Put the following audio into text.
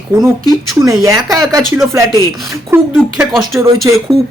কোনো কিচ্ছু নেই, একা একা ছিল ফ্ল্যাটে, খুব দুঃখে কষ্টে রয়েছে, খুব।